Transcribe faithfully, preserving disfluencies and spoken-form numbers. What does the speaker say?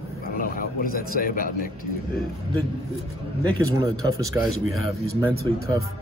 I don't know, how, what does that say about Nick to you? The, the, Nick is one of the toughest guys that we have. He's mentally tough.